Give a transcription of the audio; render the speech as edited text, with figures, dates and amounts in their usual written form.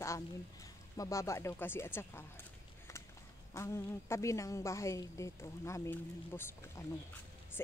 Sa amin. Mababa daw kasi at saka ang tabi ng bahay dito namin, boss ko, ano, sa